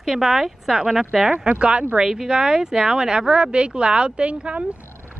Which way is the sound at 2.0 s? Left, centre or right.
Centre.